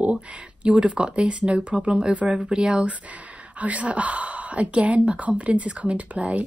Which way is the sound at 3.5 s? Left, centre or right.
Right.